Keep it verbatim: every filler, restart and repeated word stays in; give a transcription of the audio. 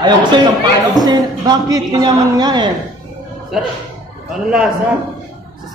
Ayaw ko sa sampalok. Kasi, bakit? Kanyaman nga eh. Sir, ano lasa?